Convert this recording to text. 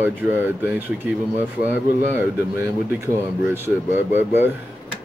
Drive. Thanks for keeping my fiber alive. The man with the cornbread said bye, bye, bye.